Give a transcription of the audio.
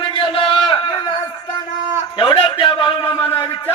गेला. गेला असताना एवढ्या त्या बाळूमामाना विचार.